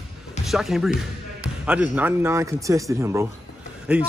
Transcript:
Shit, I can't breathe. I just 99 contested him, bro. He's